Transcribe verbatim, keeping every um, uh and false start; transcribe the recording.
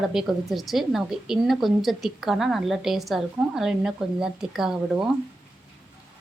அப்படியே கொதிச்சிருச்சு. நமக்கு இன்னும் கொஞ்சம் திக்கானா நல்லா டேஸ்ட்டாக இருக்கும். அதனால் இன்னும் கொஞ்சம் நேரம் திக்காக விடுவோம்.